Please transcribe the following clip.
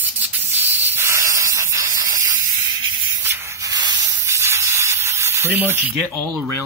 Pretty much get all around.